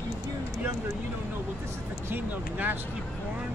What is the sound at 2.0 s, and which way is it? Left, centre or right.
Speech, right.